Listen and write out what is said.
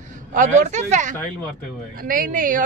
और बोलते स्टाइल मारते हुए। नहीं नहीं।